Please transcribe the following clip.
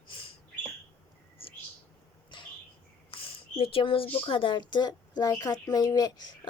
Videomuz bu kadardı. Like atmayı ve